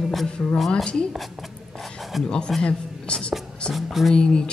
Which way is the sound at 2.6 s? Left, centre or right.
Left.